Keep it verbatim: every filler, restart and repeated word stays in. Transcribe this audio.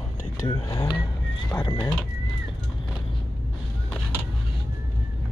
They do have Spider-Man.